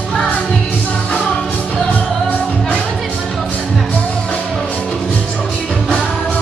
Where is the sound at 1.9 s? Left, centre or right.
Left.